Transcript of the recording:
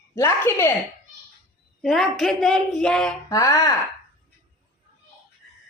લાખીબેન. લાખીબેન છે. હા.